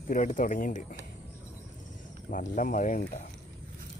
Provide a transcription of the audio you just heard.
പരിപാടി തുടങ്ങിയിട്ടുണ്ട്. നല്ല മഴയുണ്ട്.